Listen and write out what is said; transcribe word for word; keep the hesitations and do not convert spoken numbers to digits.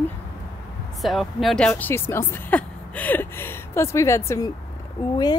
So no doubt she smells that. Plus we've had some wind.